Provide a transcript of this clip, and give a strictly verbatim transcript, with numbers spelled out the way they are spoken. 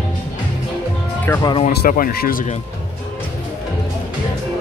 Careful, I don't want to step on your shoes again.